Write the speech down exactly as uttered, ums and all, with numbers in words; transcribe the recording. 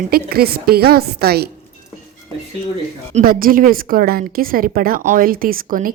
అంటే క్రిస్పీగా వస్తాయి. బజ్జీలు వేసుకోవడానికి సరిపడా ఆయిల్ తీసుకొని.